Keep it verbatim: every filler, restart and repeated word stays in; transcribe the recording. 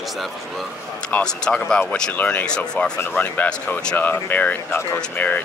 Staff as well. Awesome. Talk about what you're learning so far from the running backs coach, uh, Merritt, uh, Coach Merritt.